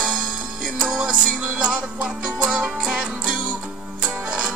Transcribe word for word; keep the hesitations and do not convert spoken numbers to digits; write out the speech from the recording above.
You know I've seen a lot of what the world can do.